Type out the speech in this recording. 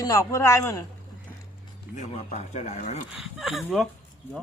นอกผู้ไทยมันน่ะ กินเรื่องมาป่าจะได้ไหม กินเยอะ